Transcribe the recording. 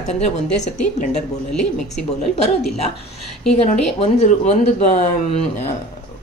ಯಾಕಂದರೆ ಒಂದೇ ಸತಿ ಬ್ಲೆಂಡರ್ ಬೌಲಲ್ಲಿ, ಮಿಕ್ಸಿ ಬೌಲಲ್ಲಿ ಬರೋದಿಲ್ಲ. ಈಗ ನೋಡಿ, ಒಂದು.